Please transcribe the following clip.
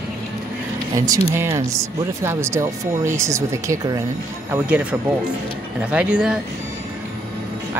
And two hands, what if I was dealt four aces with a kicker and I would get it for both? And if I do that,